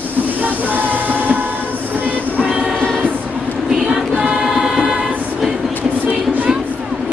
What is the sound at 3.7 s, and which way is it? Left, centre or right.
Choir, centre.